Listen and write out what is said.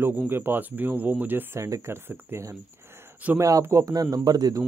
लोगों के पास भी हों वो मुझे सेंड कर सकते हैं। सो मैं आपको अपना नंबर दे दूँ।